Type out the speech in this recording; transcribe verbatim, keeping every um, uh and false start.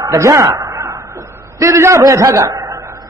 တရားတေတရားဘယ်ထက်က။